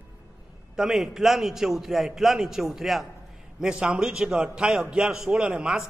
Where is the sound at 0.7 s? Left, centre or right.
Centre.